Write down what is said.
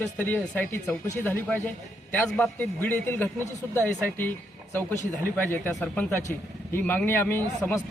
स्तरीय SIT चौकशी झाली पाहिजे. त्याच बाबतीत बीड येथील घटनेची सुद्धा SIT चौकशी झाली पाहिजे त्या सरपंचाची. ही मागणी आम्ही समस्त.